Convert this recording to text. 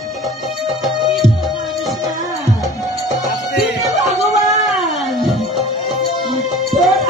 তুই তো মানুষ না, তুই তো ভগবান। তোর।